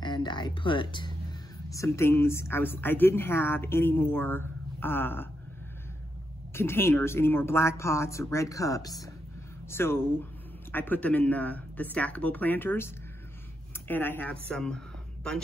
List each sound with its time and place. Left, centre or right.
0.0 s a woman's voice: centre
6.5 s a woman's voice: centre